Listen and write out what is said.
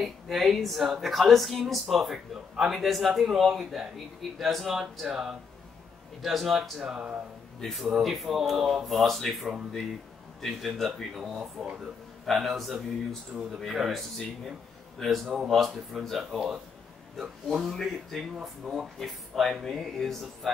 There is the color scheme is perfect though. I mean, there's nothing wrong with that. It does not differ vastly from the Tintin that we know of, or the panels that we used to, the way we used to seeing him. There's no vast difference at all. The only thing of note, if I may, is the fact.